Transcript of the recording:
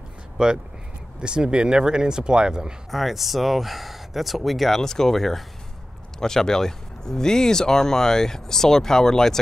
But there seems to be a never-ending supply of them. All right, so that's what we got. Let's go over here. Watch out, Bailey. These are my solar powered lights.